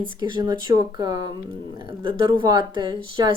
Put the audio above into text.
Жіночок дарувати щастя.